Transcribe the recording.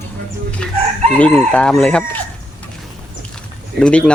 วิ่งตามเลยครับ ดุกดิก